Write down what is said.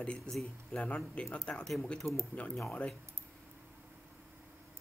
Để gì? Là nó để nó tạo thêm một cái thư mục nhỏ nhỏ ở đây.